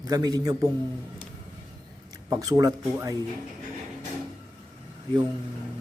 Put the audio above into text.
Gamitin nyo pong pagsulat po ay yung